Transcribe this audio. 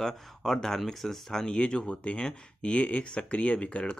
और धार्मिक संस्थान ये जो होते हैं ये एक सक्रिय अभिकरण।